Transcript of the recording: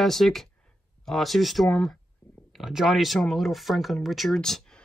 Fantastic, Sue Storm, Johnny Storm, a little Franklin Richards.